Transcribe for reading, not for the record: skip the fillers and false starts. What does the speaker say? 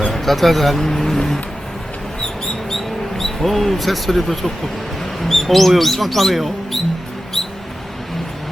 짜자잔. 어우, 새소리도 좋고. 어우, 여기 깜깜해요.